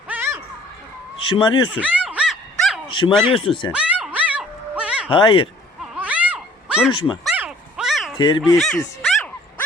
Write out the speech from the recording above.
Şımarıyorsun. Şımarıyorsun sen. Hayır. Konuşma. Terbiyesiz.